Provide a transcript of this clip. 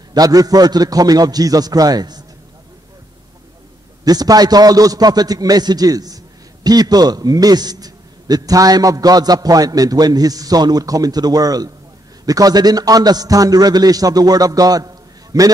That refer to the coming of Jesus Christ. Despite all those prophetic messages, people missed the time of God's appointment when His Son would come into the world because they didn't understand the revelation of the Word of God. Many